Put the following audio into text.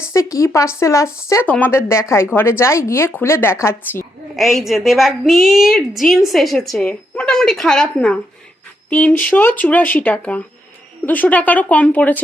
এসছে, কি পার্সেল আসছে তোমাদের দেখাই, ঘরে যাই গিয়ে খুলে দেখাচ্ছি। এই যে দেবাগ্নির জিন্স এসেছে, মোটামুটি খারাপ না, 384 টাকা, 200 টাকারও কম পড়েছে।